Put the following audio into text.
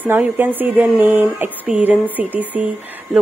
Now you can see their name, experience, CTC,